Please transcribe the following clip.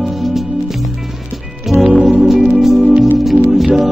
Oh.